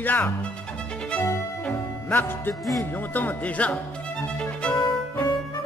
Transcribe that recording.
Là marche depuis longtemps déjà.